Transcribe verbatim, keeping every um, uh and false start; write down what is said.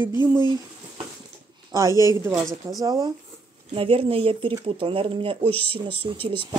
Любимый. А, я их два заказала. Наверное, я перепутала. Наверное, меня очень сильно суетились.